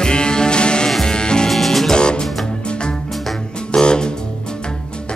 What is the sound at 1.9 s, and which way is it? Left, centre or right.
Music, left.